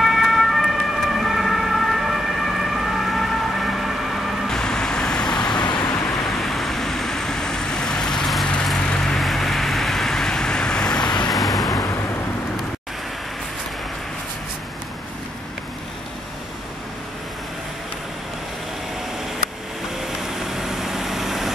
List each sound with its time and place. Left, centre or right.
0.0 s emergency vehicle: centre
5.6 s vehicle: left
6.0 s vehicle: centre
11.1 s vehicle: left
20.5 s vehicle: centre